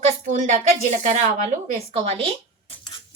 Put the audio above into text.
ఒక స్పూన్ దాకా జీలకర్ర ఆవాలు వేసుకోవాలి.